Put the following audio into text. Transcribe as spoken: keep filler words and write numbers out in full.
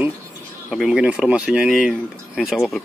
Tapi mungkin informasinya ini insya Allah berguna.